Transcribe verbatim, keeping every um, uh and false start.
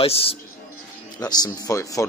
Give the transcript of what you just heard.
Guys, that's some fodder.